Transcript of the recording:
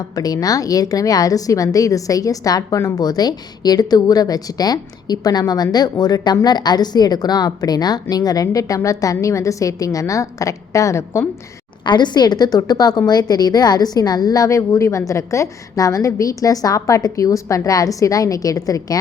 அப்படின்னா ஏற்கனவே அரிசி வந்து இது செய்ய ஸ்டார்ட் பண்ணும்போதே எடுத்து ஊற வச்சுட்டேன். இப்போ நம்ம வந்து ஒரு டம்ளர் அரிசி எடுக்கிறோம் அப்படின்னா நீங்கள் 2 டம்ளர் தண்ணி வந்து சேர்த்திங்கன்னா கரெக்டாக இருக்கும். அரிசி எடுத்து தொட்டு பார்க்கும்போதே தெரியுது அரிசி நல்லாவே ஊறி வந்திருக்கு. நான் வந்து வீட்டில் சாப்பாட்டுக்கு யூஸ் பண்ணுற அரிசி தான் இன்றைக்கி எடுத்திருக்கேன்.